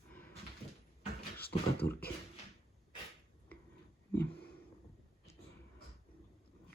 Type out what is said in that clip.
Штукатурки. Ні.